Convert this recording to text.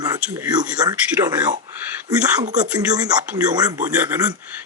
면허증 유효기간을 주질 않아요. 그리고 이제 한국 같은 경우에 나쁜 경우는 뭐냐면은